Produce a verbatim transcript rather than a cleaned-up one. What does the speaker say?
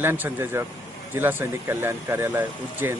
कल्याण संयोजक, जिला सैनिक कल्याण कार्यालय, उज्जैन।